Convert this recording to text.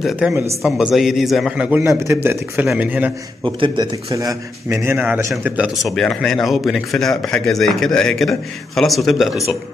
تعمل اسطمبه زي دي زي ما إحنا قلنا، بتبدا تكفلها من هنا وبتبدا تكفلها من هنا علشان تبدا تصب. يعني إحنا هنا اهو بنكفلها بحاجة زي كده اهي كده خلاص، وتبدا تصب.